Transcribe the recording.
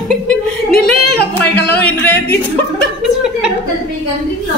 Ni le ka poi ka lo in ready.